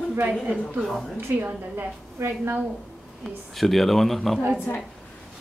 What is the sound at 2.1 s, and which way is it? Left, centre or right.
Speech, right.